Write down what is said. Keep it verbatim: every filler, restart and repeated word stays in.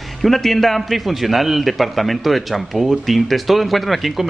Y una tienda amplia y funcional, el departamento de champú, tintes, todo encuentran aquí en Comercial.